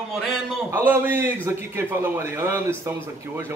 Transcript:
Moreno. Alô, amigos, aqui quem fala é o Mariano. Estamos aqui hoje.